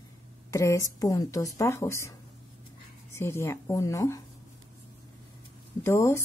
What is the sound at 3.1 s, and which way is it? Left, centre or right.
Speech, centre.